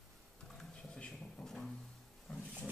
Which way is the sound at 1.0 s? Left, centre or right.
Centre.